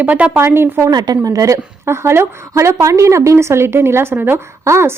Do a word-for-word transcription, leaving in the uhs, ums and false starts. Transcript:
பார்த்தா Pandian phone attend பண்றாரு. Hello hello Pandian அப்படின்னு சொல்லிட்டு நிலா சொன்னதும், ஆ.